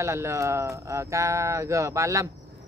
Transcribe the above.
Là KG35.